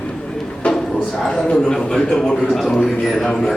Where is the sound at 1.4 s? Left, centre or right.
Left.